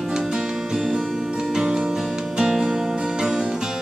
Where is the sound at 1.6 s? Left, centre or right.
Centre.